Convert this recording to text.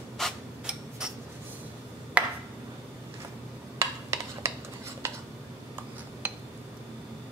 (no speech)